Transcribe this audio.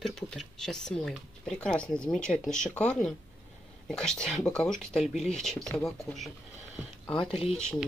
Супер-пупер. Сейчас смою. Прекрасно, замечательно, шикарно. Мне кажется, боковушки стали белее, чем сама кожа. Отлично.